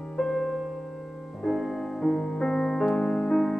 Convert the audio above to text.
(no speech)